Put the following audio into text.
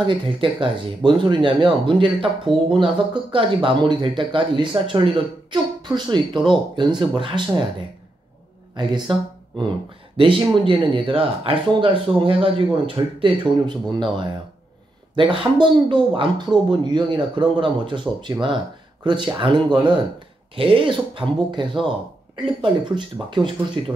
될 때까지. 뭔 소리냐면 문제를 딱 보고 나서 끝까지 마무리 될 때까지 일사천리로 쭉 풀 수 있도록 연습을 하셔야 돼. 알겠어? 응. 내신 문제는 얘들아 알쏭달쏭 해가지고는 절대 좋은 점수 못 나와요. 내가 한 번도 안 풀어본 유형이나 그런 거라면 어쩔 수 없지만 그렇지 않은 거는 계속 반복해서 빨리빨리 풀 수 있도록 막힘없이 풀 수 있도록.